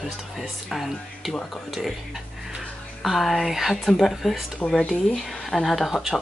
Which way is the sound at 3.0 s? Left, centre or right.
Centre.